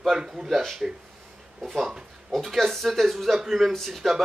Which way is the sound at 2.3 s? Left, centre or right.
Centre.